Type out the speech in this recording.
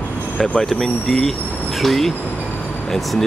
Have vitamin D3 and